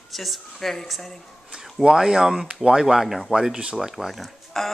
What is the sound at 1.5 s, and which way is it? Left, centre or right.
Speech, centre.